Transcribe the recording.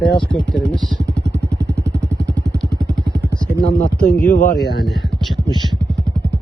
Beyaz köklerimiz. Senin anlattığın gibi var yani. Çıkmış.